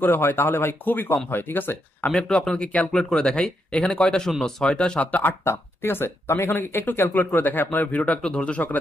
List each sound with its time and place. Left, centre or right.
0.0 s speech: left
2.3 s speech: centre
2.9 s speech: centre; by 5.3 s left
5.4 s speech: left; by 8.6 s centre